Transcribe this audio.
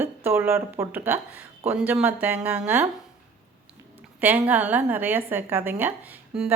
தோலோடு போட்டிருக்கேன். கொஞ்சமாக தேங்காங்க. தேங்காயெல்லாம் நிறையா சேர்க்காதீங்க. இந்த